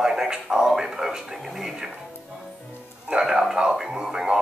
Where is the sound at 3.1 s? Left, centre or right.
Centre.